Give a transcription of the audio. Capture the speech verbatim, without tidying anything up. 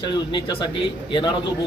योजनेच्यासाठी येणारा जो.